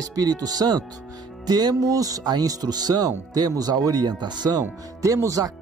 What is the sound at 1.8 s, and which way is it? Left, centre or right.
Speech, right.